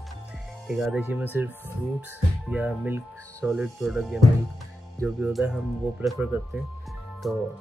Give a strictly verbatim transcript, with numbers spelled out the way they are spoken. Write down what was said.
एकादशी में सिर्फ फ्रूट्स या milk, solid product या मिल्क जो भी होता है हम वो प्रेफर करते हैं। तो।